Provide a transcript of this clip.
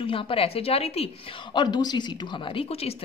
यहाँ पर ऐसे जा रही थी और दूसरी C2 हमारी कुछ इस